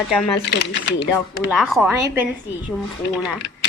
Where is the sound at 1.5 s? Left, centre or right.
Centre.